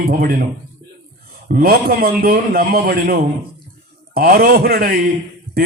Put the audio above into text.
లోకమందు నమ్మబడిను, ఆరోహణుడై.